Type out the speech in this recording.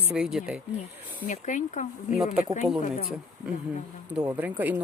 Своїх дітей. Ні, м'якенька, в міру На таку м'якенька, полуницю. Да, Угу. да. Добренько. І